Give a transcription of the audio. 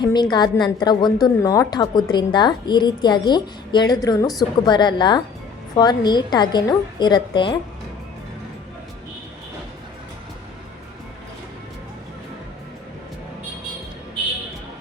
Hemming ಆದ ನಂತರ ಒಂದು ನಾಟ್ ಹಾಕೋದ್ರಿಂದ ಈ ರೀತಿಯಾಗಿ ಎಳೆದ್ರೂ ಸುಕ್ಕು ಬರಲ್ಲ, ಫಾಲ್ ನೀಟಾಗೇನು ಇರುತ್ತೆ.